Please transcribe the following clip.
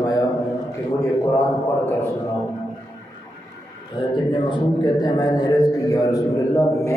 कि मुझे कुरान पढ़ कर सुनाओ। हज़रत इब्न मसूद कहते हैं, मैंने अर्ज़ की, या रसूल अल्लाह, मैं।